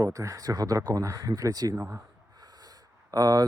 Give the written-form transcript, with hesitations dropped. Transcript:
Цього дракона інфляційного.